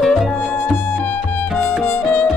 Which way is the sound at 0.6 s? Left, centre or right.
Left.